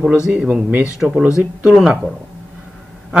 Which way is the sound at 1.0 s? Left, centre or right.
Centre.